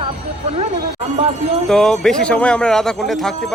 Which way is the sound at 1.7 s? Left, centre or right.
Centre.